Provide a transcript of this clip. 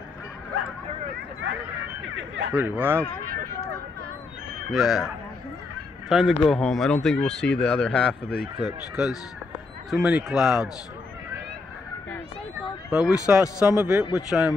Pretty wild. Yeah. Time to go home. I don't think we'll see the other half of the eclipse because too many clouds. But we saw some of it, which I'm